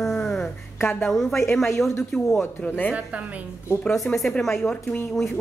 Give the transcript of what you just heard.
Cada um é maior do que o outro, né? Exatamente. O próximo é sempre maior que o